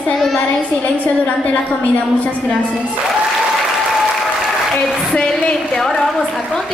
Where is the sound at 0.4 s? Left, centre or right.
Left.